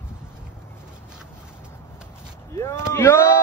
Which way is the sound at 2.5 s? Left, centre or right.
Centre.